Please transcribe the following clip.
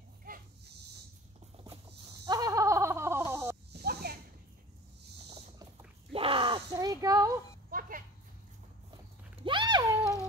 Oh! Walk it. Yes, there you go. Walk it. Yay!